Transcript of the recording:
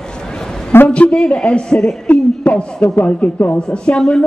Non ci deve essere imposto qualche cosa, siamo noi.